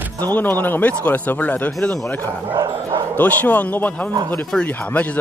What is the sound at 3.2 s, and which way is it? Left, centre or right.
Speech, left.